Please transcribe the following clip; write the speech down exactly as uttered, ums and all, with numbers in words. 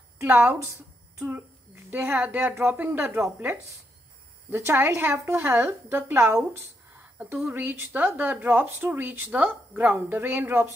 Clouds to they have they are dropping the droplets. The child have to help the clouds to reach the, the drops to reach the ground, the raindrops.